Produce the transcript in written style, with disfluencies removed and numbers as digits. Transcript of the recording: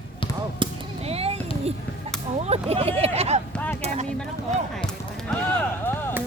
เอ้ย โอ้ย ป้าแกมีมะละกอขายไหมป้า?